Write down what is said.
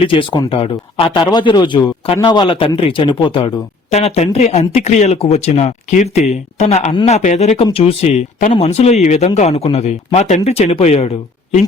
చేసుకుంటాడు. ఆ తర్వాతి రోజు కన్నా వాళ్ళ తండ్రి చనిపోతాడు. తన తండ్రి అంత్యక్రియలకు వచ్చిన కీర్తి తన అన్న పేదరికం చూసి తన మనసులో ఈ విధంగా అనుకున్నది, మా తండ్రి చనిపోయాడు.